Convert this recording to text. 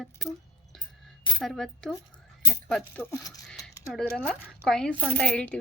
10, 60, 70. ನೋಡಿದ್ರಲ್ಲ, ಕಾಯಿನ್ಸ್ ಅಂತ ಹೇಳ್ತೀವಿ.